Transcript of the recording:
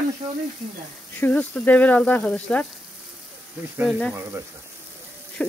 Şükrü Usta devir aldı arkadaşlar. Bu iş benim Böyle. işim arkadaşlar. Şu